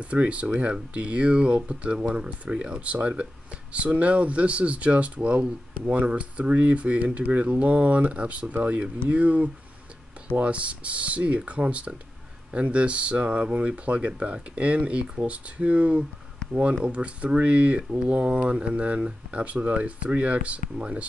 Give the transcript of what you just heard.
3. So we have du, I'll put the 1 over 3 outside of it. So now this is just, well, 1 over 3, if we integrate it ln absolute value of u plus c, a constant. And this, when we plug it back in, equals 2, 1 over 3 ln, and then absolute value of 3x minus